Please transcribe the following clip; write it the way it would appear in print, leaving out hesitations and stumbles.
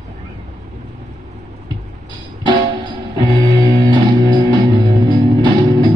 (no speech)